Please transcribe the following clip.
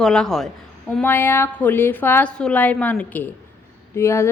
বলা হয়? উমাইয়া খলিফা সুলাইমানকে। 2000।